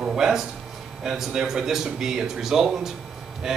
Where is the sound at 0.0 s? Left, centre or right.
Centre.